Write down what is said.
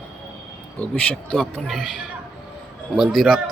बघू शकतो आपण हे मंदिरात.